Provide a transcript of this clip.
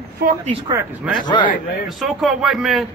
Fuck these crackers, man. That's right. The so-called white man.